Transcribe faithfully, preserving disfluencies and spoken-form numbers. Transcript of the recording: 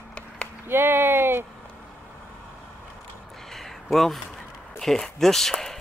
Yay! Well, okay, this.